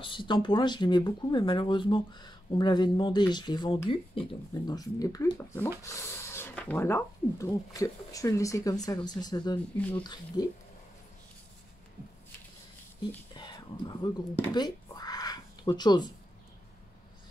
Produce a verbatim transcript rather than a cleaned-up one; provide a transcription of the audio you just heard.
Ce tampon-là, je l'aimais beaucoup, mais malheureusement, on me l'avait demandé et je l'ai vendu. Et donc maintenant, je ne l'ai plus, forcément. Voilà, donc je vais le laisser comme ça, comme ça, ça donne une autre idée. Et on va regrouper. Ouah, trop de choses.